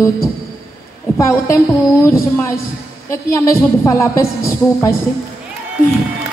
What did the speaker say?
Epá, o tempo urge, mas eu tinha mesmo de falar, peço desculpas. Sim.